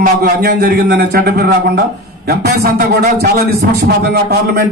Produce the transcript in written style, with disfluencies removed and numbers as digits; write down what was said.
మాకు అన్యాయం జరిగిందనే చెడ్డ పేరు రాకుండా ఎంపైర్స్ అంతా కూడా చాలా నిష్పక్షపాతంగా టోర్నమెంట్.